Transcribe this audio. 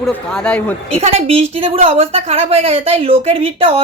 পুরো কাদায় ভর্তি। এখানে বৃষ্টিতে পুরো অবস্থা খারাপ হয়ে গেছে, তাই লোকের ভিড়টা।